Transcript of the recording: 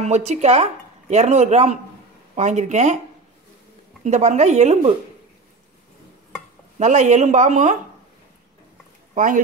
மொச்சிக்காய் 200 gram வாங்கியிருக்கேன். இந்த பாருங்கள் எலும்பு நல்லா எலும்பாமல் வாங்கி.